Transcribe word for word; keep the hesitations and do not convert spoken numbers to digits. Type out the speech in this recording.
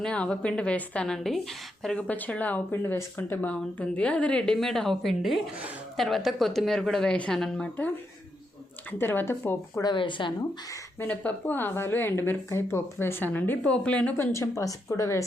ఆవపిండి వేస్తానండి. పెరుగు పచ్చడిలో ఆవపిండి వేసుకుంటే బాగుంటుంది. అది రెడీమేడ్ ఆవపిండి. తర్వాత కొత్తిమీర కూడా వేసాను అనమాట. తర్వాత పోపు కూడా వేసాను. మినపప్పు, ఆవాలు, ఎండుమిరపకాయ పోపు వేసానండి. పోపులోను కొంచెం పసుపు కూడా వేసాను.